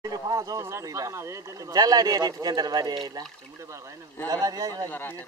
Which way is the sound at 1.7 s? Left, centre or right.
Right.